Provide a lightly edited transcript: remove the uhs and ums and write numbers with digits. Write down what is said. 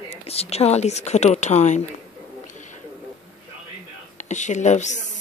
It's Charlie's cuddle time. And she loves